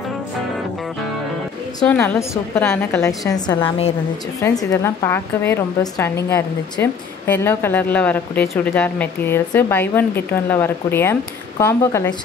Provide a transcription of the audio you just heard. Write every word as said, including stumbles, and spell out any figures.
So நல்லா சூப்பரான collections எல்லாமே இருந்துச்சு ஃப்ரெண்ட்ஸ். இதெல்லாம் பார்க்கவே ரொம்ப ஸ்டன்னிங்காக இருந்துச்சு. எல்லோ கலரில் வரக்கூடிய churidar materials, buy one get ஒனில் வரக்கூடிய காம்போ கலெக்ஷன்.